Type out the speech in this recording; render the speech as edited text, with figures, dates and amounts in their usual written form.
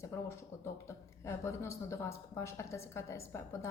В розшуку, тобто по відносно до вас ваш РТЦК та СП подав.